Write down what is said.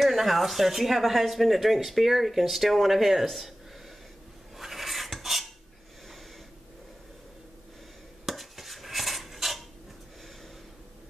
In the house, so if you have a husband that drinks beer, you can steal one of his.